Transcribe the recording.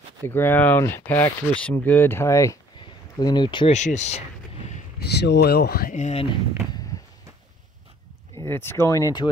The ground packed with some good, highly nutritious soil, and it's going into